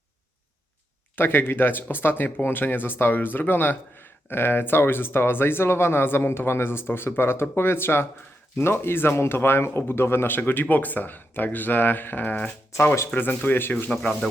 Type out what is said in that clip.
Tak jak widać, ostatnie połączenie zostało już zrobione. Całość została zaizolowana, zamontowany został separator powietrza. No i zamontowałem obudowę naszego G-Boxa. Także całość prezentuje się już naprawdę